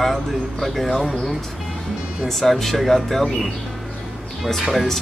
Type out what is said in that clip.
Aí para ganhar o mundo, quem sabe chegar até a Lua. Mas para isso